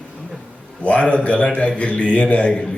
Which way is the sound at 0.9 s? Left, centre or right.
Left.